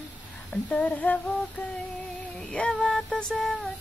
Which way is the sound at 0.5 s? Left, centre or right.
Centre.